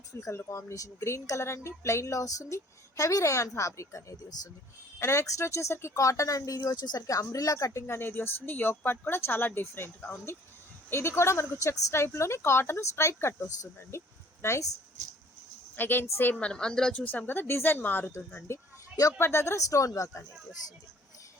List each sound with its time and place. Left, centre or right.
0.1 s speech: left
6.7 s speech: left
7.1 s speech: left
15.7 s speech: left
16.4 s speech: centre; by 20.2 s left